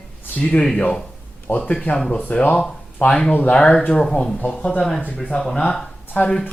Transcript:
질을요. 어떻게 함으로써요? Buying a larger home, 더 커다란 집을 사거나 차를 두